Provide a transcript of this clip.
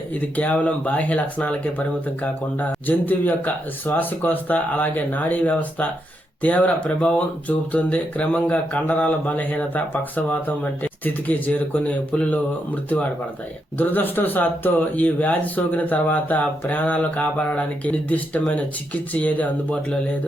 ఇది కేవలం బాహ్య లక్షణాలకే పరిమితం కాకుండా జంతువు యొక్క శ్వాసకోశ అలాగే నాడీ వ్యవస్థ తీవ్ర ప్రభావం చూపుతుంది. క్రమంగా కండరాల బలహీనత, పక్షవాతం వంటి స్థితికి చేరుకుని పులులు మృత్యువాత పడతాయి. దురదృష్టవశాత్తు ఈ వ్యాధి సోకిన తర్వాత ప్రాణాలు కాపాడడానికి నిర్దిష్టమైన చికిత్స ఏది అందుబాటులో లేదు.